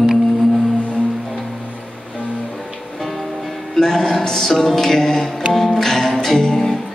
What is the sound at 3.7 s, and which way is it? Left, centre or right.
Music, centre.